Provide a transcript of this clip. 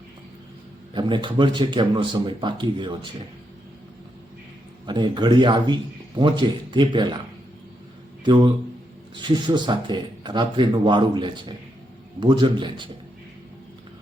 એમને ખબર છે કે એમનો સમય પાકી ગયો છે અને ઘડી આવી પહોંચે તે પહેલા તેઓ શિષ્યો સાથે રાત્રિનું વાળું લે છે, ભોજન લે છે.